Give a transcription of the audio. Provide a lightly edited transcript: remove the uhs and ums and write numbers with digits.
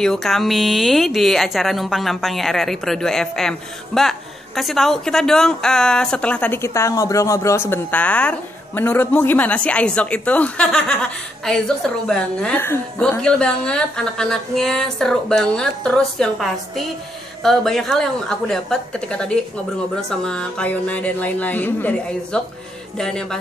Kami di acara Numpang Nampangnya RRI Pro 2 FM. Mbak, kasih tahu kita dong, setelah tadi kita ngobrol-ngobrol sebentar, menurutmu gimana sih Aizok itu? Aizok seru banget, gokil banget, anak-anaknya seru banget. Terus yang pasti banyak hal yang aku dapat ketika tadi ngobrol-ngobrol sama Kayona dan lain-lain dari Aizok. Dan yang pasti